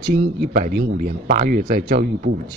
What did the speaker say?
经105年8月，在教育部。